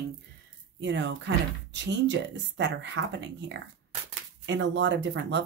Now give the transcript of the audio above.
You know, kind of changes that are happening here in a lot of different levels.